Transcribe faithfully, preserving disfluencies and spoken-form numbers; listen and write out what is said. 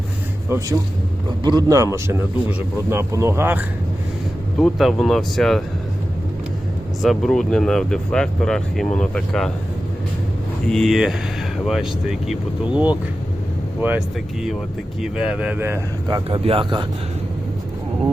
В общем, брудна машина, дуже брудна по ногах. Тут вона вся забруднена в дефлекторах, іменно така. І бачите, який потолок. Весь такий, от такий ве-ве-ве, кака-бяка.